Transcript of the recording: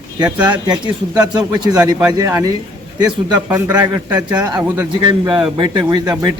त्याचीसुद्धा चौकशी झाली पाहिजे आणि ते सुद्धा 15 ऑगस्टाच्या अगोदर जी काही बैठक होईल त्या बैठक.